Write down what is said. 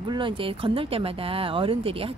물론 이제 건널 때마다 어른들이.